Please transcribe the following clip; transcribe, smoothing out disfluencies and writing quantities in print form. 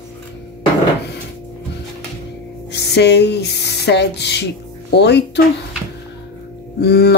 6, 7, 8,